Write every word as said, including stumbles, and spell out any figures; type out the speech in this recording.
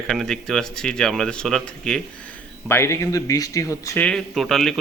এখানে দেখতে পাচ্ছি যে আমাদের সোলার থেকে বাইরে কিন্তু বৃষ্টি হচ্ছে টোটালি।